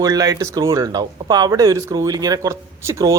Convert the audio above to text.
മുകളിലായിട്ട് സ്ക്രൂകളുണ്ടാവും. അപ്പോൾ അവിടെ ഒരു സ്ക്രൂവിൽ ഇങ്ങനെ കുറച്ച് ക്രോസ്.